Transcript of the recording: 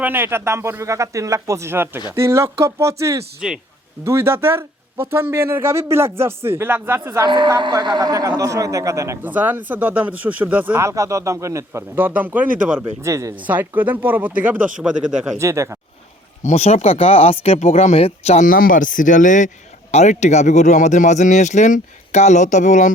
না, এটার দাম পড়বে কাকা 3,25,000 টাকা। 3,25,000। জি। দুই দাঁতের প্রথম বিয়ানের গাবি black jersey. Black jersey, jersey cup কয় কাকা, দেখা দর্শক দেখা দেন একদম। যারা নিচ্ছে দরদাম তো সুযোগ সুবিধা আছে। হালকা দরদাম করে নিতে পারবে। দরদাম করে নিতে পারবে। জি জি জি। সাইড করে দেন, পরবর্তী গাবি দর্শক ভাইদেরকে দেখাই। জি দেখান। মোশাররফ কাকা, আজকের প্রোগ্রামে 4 নাম্বার সিরিয়ালে আরেকটি গাভী গরু আমাদের মাঝে নিয়ে আসলেন, কালো, তবে ওলান।